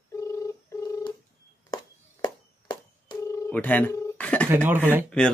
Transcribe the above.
उठाएन। उठाएन, अर्कोलाई। मेरो।